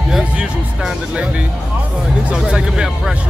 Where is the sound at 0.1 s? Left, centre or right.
Centre.